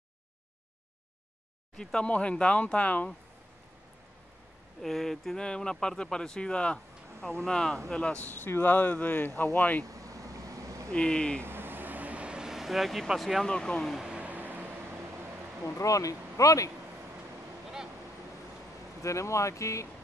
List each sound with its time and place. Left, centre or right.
1.8 s speech: centre
4.8 s speech: centre; by 9.8 s left
9.8 s vehicle: right
10.9 s speech: centre
11.4 s vehicle: right; by 13.5 s centre
13.5 s speech: centre
13.9 s music: centre; by 15.0 s right
15.6 s speech: left
19.0 s speech: left